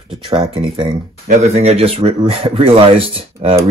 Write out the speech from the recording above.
to track anything. The other thing I just realized